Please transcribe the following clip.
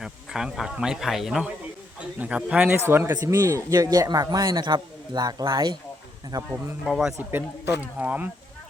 ครับค้างผักไม้ไผ่เนาะ นะครับภายในสวนก็สิมีเยอะแยะมากมายนะครับ หลากหลายนะครับ ผมบ่ว่าสิเป็นต้นหอม